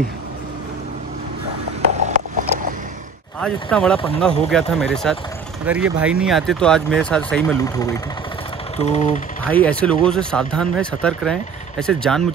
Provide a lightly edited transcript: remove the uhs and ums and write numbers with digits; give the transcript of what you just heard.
आज इतना बड़ा पंगा हो गया था मेरे साथ, अगर ये भाई नहीं आते तो आज मेरे साथ सही में लूट हो गई थी। तो भाई ऐसे लोगों से सावधान रहें, सतर्क रहें, ऐसे जानबूझ।